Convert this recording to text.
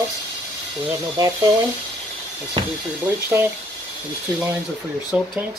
So we have no backfilling. This will be for your bleach tank. These two lines are for your soap tanks.